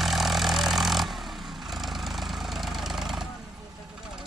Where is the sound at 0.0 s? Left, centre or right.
Centre.